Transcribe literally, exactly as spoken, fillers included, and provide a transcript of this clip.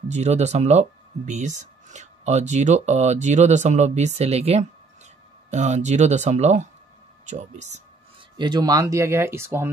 Zero दशमलव बीस और जीरो जीरो दशमलव बीस से लेके जीरो दशमलव चौबीस, ये जो मान दिया गया है इसको हम।